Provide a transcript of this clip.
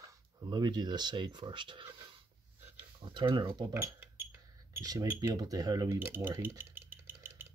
I'll maybe do this side first. I'll turn her up a bit, because she might be able to hold a wee bit more heat.